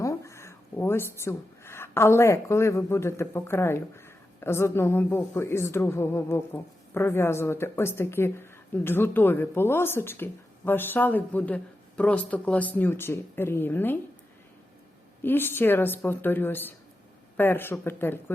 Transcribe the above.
Ось цю. Але коли ви будете по краю з одного боку і з другого боку пров'язувати ось такі джгутові полосочки, ваш шалик буде просто класнючий, рівний. І ще раз повторюсь, першу петельку.